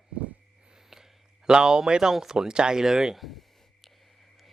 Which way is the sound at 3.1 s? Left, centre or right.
Centre.